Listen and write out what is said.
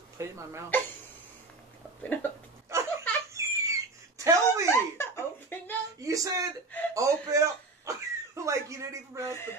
Put it in my mouth. Open up. Tell me! Open up. You said open up. Like you didn't even pronounce the